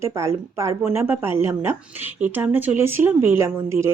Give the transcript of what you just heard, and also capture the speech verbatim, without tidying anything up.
পারবো না বা পারলাম না। এটা আমরা চলে এসেছিলাম বিড়লা মন্দিরে।